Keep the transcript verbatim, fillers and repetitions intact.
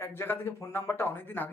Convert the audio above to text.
এক জায়গা থেকে ফোন নাম্বারটা অনেকদিন আগে।